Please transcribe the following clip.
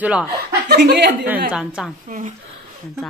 Chu lo. Nge di. Chan, chan. Chan.